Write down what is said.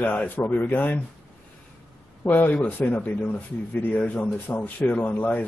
G'day, it's Rob here again. Well, you would have seen I've been doing a few videos on this old Sherline lathe